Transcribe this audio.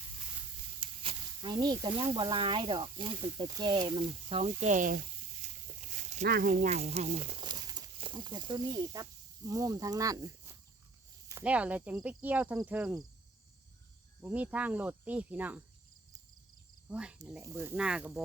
ไอ้นี่ก็ยังบ่หลายดอกยังตั้งแต่แจมันสองแจ หน้าให้ใหญ่ให้นี่ ตั้งแต่ตัวนี้กับมุมทางนั้น แล้วเราจึงไปเกี่ยวทางเทิง บ่มีทางโหลดตีพี่น้อง โอ้ยนั่นแหละเบิกหน้าก็บ่